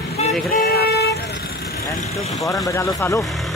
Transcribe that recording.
ये देख रहे हैं आप, तो फौरन बजा लो सालो।